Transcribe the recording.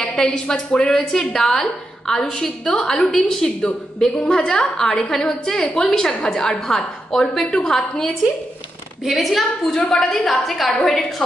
একটা ইলিশ মাছ পড়ে রয়েছে, ডাল, আলু সিদ্ধ, আলু ডিম সিদ্ধ, বেগুন ভাজা, আর এখানে হচ্ছে কলমি শাক ভাজা আর ভাত। অল্প একটু ভাত নিয়েছি। ভেবেছিলাম পুজোর কটা দিন রাত্রে কার্বোহাইড্রেট খাবো।